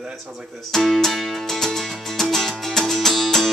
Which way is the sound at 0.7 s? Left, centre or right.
Centre.